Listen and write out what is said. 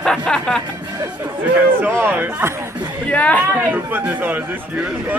It's a good song. Yeah. Who put this on? Is this you as well?